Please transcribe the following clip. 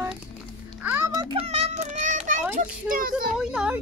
Aa bakın ben bunlardan Ay çok istiyordum. Oynar.